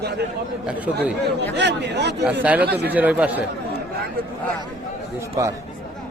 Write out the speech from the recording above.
102। আর চাইলে তো বিশের ওই পাশে, 20 পার।